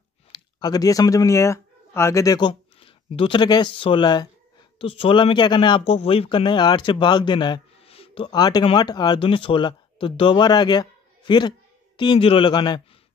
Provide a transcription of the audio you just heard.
अगर ये समझ में नहीं आया आगे देखो, दूसरे का है 16 है, तो 16 में क्या करना है आपको, वही करना है, 8 से भाग देना है। तो 8 1 8, 8 दूनी 16, तो 2 बार आ गया, फिर 3 0 लगाना है।